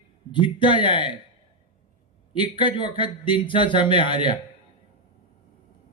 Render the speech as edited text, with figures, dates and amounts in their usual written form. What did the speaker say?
જીતતા જ આવ્યા. એક જ વખત દિનશા સામે હાર્યા.